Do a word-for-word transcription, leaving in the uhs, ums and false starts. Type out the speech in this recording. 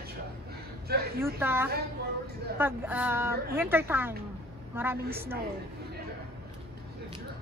Utah. Pag uh, winter time, maraming snow.